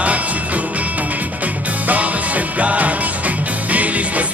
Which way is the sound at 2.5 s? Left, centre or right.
Right.